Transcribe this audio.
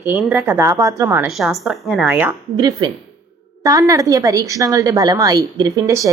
കേന്ദ്ര കഥാപാത്രമാണ് ശാസ്ത്രജ്ഞനായ ഗ്രിഫിൻ. താൻ നടത്തിയ പരീക്ഷണങ്ങളുടെ ഫലമായി ഗ്രിഫിന്റെ